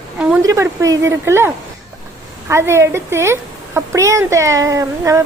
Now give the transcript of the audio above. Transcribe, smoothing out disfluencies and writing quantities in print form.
முந்திரி பருப்பு இது இருக்குல்ல, அதை எடுத்து அப்படியே அந்த நம்ம.